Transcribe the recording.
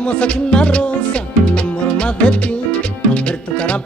Hermosa que una rosa, me enamoro más de ti, al ver tu cara.